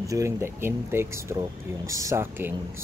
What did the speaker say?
During the intake stroke, yung sucking.